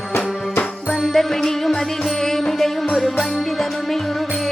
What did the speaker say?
வந்த பிணியும் அதிலே மிடையும் ஒரு பண்டிதனுமையுருவே.